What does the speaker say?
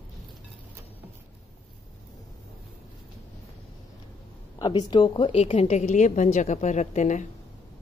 अब इस डो को 1 घंटे के लिए बंद जगह पर रख देना है।